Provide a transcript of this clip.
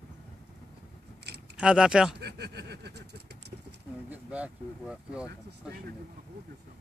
How'd that feel? I'm getting back to it where I feel like I'm pushing it.